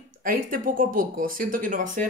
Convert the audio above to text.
A irte poco a poco. Siento que no va a ser